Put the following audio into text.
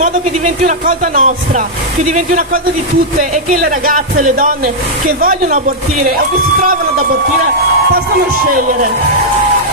Modo che diventi una cosa nostra, che diventi una cosa di tutte e che le ragazze, le donne che vogliono abortire o che si trovano ad abortire possano scegliere.